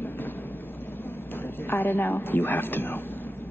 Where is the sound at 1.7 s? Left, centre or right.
Left.